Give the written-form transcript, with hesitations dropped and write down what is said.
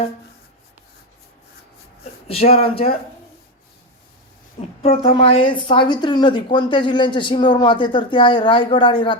शहरांच्या. प्रथम आहे सावित्री नदी कोणत्या जिल्ह्यांच्या सीमेवरून वाहते? तर ते आहे रायगड आणि.